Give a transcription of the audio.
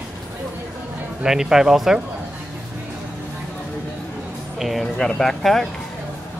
95 also. And we've got a backpack.